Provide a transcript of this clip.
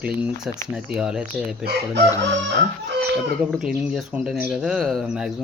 Cleaning section అయితే ఇవాళ అయితే పెట్టుకోవడం జరిగింది అనమాట. ఎప్పటికప్పుడు క్లీనింగ్ చేసుకుంటేనే కదా మ్యాక్సిమం.